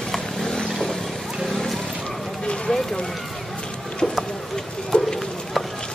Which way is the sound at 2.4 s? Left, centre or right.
Left.